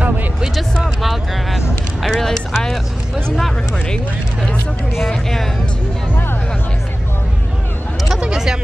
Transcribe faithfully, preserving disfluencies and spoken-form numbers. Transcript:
Oh wait, we just saw Malgrat. I realized I was not recording, but it's so pretty and I'll take a sample.